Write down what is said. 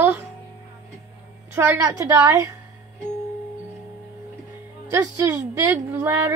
Try not to die. Just this big ladder.